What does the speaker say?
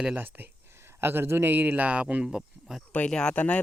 झालेलं असते. अगर जुन्या विहिरीला आपण पहिले, आता नाही.